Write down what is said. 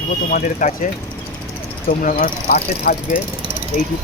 তোমাদের কাছে, তোমরা আমার পাশে থাকবে এইটুকু।